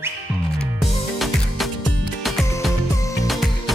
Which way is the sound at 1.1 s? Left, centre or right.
Centre.